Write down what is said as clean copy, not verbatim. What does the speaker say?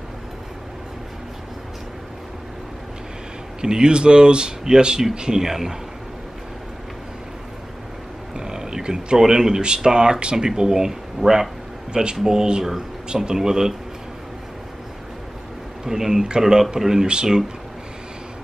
Can you use those? Yes, you can. You can throw it in with your stock. Some people will wrap vegetables or something with it. Put it in, cut it up, put it in your soup.